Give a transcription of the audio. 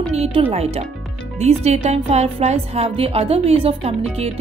Need to light up. These daytime fireflies have the other ways of communicating.